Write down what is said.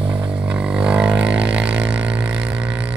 (no speech)